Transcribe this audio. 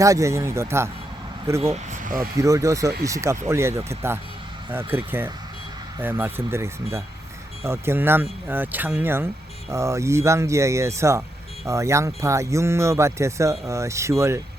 자주 해주는 게 좋다. 그리고 비료를 줘서 이식값 올려야 좋겠다. 그렇게 말씀드리겠습니다. 경남 창녕 이방 지역에서 양파 육묘밭에서 10월